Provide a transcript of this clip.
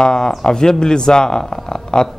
A viabilizar a